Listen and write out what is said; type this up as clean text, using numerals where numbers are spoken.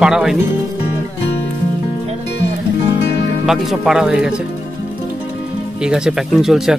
পাড়া হয়নি, বাকি সব পাড়া হয়ে গেছে। এই গাছে প্যাকিং চলছে।